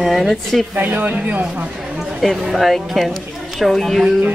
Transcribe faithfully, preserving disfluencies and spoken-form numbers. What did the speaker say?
And let's see if, if I can show you.